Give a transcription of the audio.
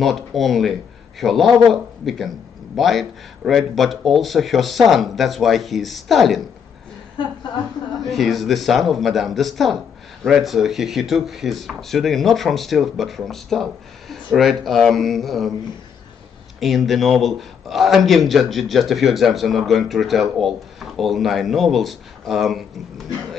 Not only her lover, we can buy it, right, but also her son. That's why he is Stalin. He is the son of Madame de Staël, right? So he took his pseudonym not from Steele, but from Staël, right? In the novel, I'm giving just a few examples. I'm not going to retell all nine novels.